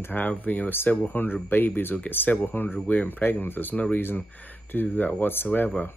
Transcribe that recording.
To have, you know, several hundred babies or get several hundred women pregnant. There's no reason to do that whatsoever.